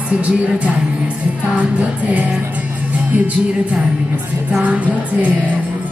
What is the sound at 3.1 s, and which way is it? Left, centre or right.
A woman's voice, right.